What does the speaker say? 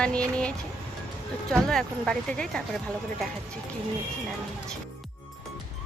নিয়ে নিয়েছি। তো চলো এখন বাড়িতে যাই, তারপরে ভালো করে দেখাচ্ছি কি নিয়েছি না নিয়েছি।